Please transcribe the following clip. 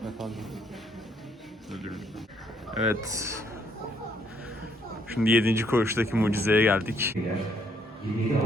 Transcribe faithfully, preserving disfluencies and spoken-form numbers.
Özür dilerim. Evet. Şimdi yedinci koğuştaki mucizeye geldik.